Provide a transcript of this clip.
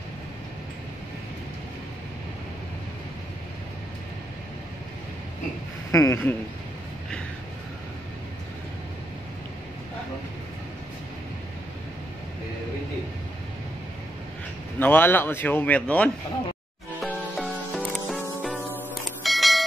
Nawala man si Homer noon.